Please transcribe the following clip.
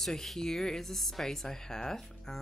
So here is the space I have.